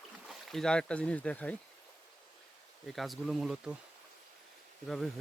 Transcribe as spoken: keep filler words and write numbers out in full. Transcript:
এই যে আরেকটা জিনিস দেখাই, এই গাছগুলো মূলত এভাবে।